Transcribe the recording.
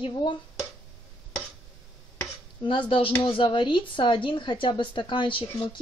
Его у нас должно завариться один хотя бы стаканчик муки.